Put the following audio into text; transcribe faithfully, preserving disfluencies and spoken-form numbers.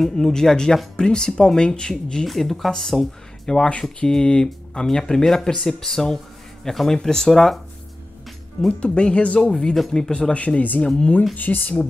No dia a dia, principalmente de educação. Eu acho que a minha primeira percepção é que é uma impressora muito bem resolvida, uma impressora chinesinha, muitíssimo.